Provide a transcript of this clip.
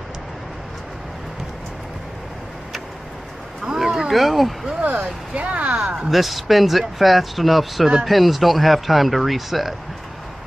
There we go. Good job. This spins it fast enough so the pins don't have time to reset.